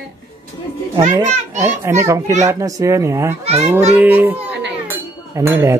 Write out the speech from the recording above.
อันนี้ของพี่รัฐนะซื้อเนี่ย Auguri. อันไหน อันนี้แหละ